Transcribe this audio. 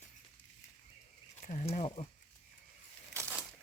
ขาเน่า